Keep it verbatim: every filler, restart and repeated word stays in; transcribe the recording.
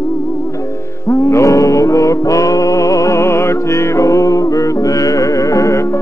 No more parting over there.